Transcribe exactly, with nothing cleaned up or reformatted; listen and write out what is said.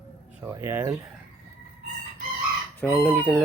So, ayan. So, hanggang dito na.